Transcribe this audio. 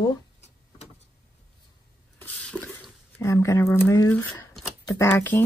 I'm going to remove the backing.